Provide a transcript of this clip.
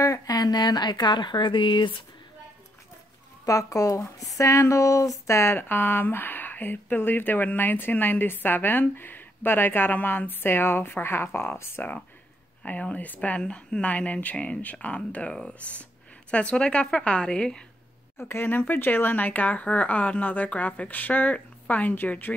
And then I got her these buckle sandals that I believe they were $19.97, but I got them on sale for half off, so I only spend 9 and change on those. So that's what I got for Adi. Okay, and then for Jalen, I got her another graphic shirt, Find Your Dream.